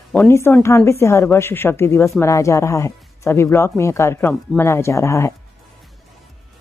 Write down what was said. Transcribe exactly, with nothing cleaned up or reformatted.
उन्नीस सौ अंठानवे से हर वर्ष शक्ति दिवस मनाया जा रहा है। सभी ब्लॉक में यह कार्यक्रम मनाया जा रहा है।